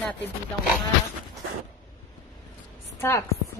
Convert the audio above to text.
Natin dito ang mga stocks.